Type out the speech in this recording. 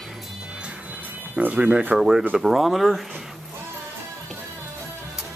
As we make our way to the barometer.